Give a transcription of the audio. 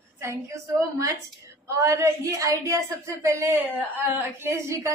Thank you so much. और ये idea सबसे पहले अखिलेश जी का।